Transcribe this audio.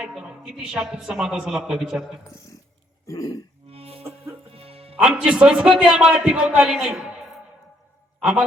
करावं? किती शापित समाज असेल आपला, विचार करा. आमची संस्कृती आम्हाला टिकवता आली नाही. आम्हाला.